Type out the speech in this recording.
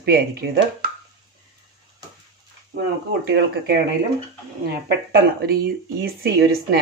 ആയിരിക്കും ഇത്. നമുക്ക് കുട്ടികൾക്കൊക്കെ ആണെങ്കിലും പെട്ടെന്ന് ഒരു ഈസി ഒരു.